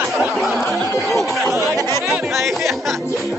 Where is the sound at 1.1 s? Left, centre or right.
Centre.